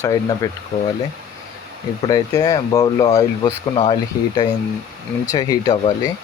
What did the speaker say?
సైడ్న పెట్టుకోవాలి. ఇప్పుడైతే బౌల్లో ఆయిల్ పోసుకుని ఆయిల్ హీట్ అయింది, మంచిగా హీట్ అవ్వాలి.